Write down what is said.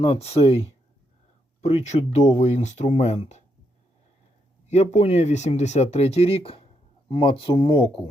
На цей причудовий інструмент. Японія, 83 рік, Мацумоку.